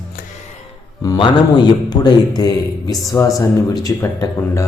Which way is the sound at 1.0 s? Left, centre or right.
Centre.